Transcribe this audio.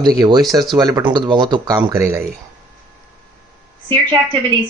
देखिए voice search वाले button को दबाऊंगा तो काम करेगा ये। Search activities.